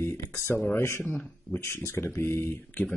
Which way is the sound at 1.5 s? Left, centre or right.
Left.